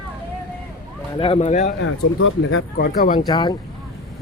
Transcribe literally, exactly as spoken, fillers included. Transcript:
มาแล้วมาแล้วอ่าสมทบนะครับ ก่อนเข้าวังช้าง